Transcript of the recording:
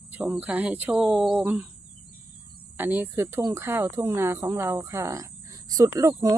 ชมค่ะให้ชม อันนี้คือทุ่งข้าวทุ่งนาของเราค่ะ สุดลูกหู